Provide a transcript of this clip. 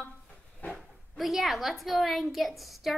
But yeah, let's go ahead and get started.